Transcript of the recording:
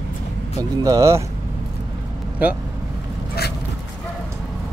던진다. 자.